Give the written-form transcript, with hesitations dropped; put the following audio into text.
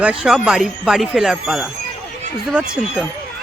এবার সব বাড়ি বাড়ি ফেলার পালা, বুঝতে পারছেন তো?